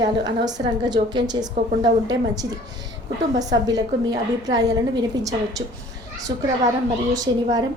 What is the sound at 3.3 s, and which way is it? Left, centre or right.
A woman's voice, centre.